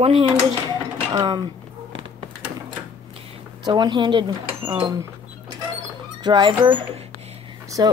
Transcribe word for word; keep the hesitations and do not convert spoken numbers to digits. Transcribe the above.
One-handed, um, it's a one-handed, um, driver. So.